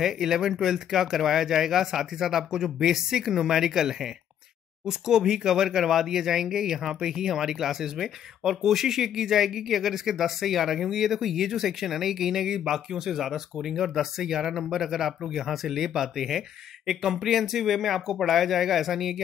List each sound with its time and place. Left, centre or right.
0.0 s speech: centre